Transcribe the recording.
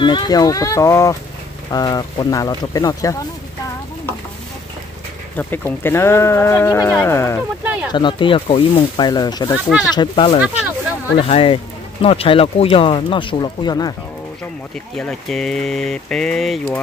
Mẹ tiêu của to quần nào là cho bên nó thế cho bé cùng cái nữa cho nó tuy là cổ ý mong phải là sẽ được côใช้ป้าเลยกูเลยให้นอกใช้เรากูยอนอกสูเรากูยอนะtrong mỏ thịt tiền là chế bé.